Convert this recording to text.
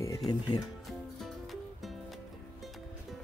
In here.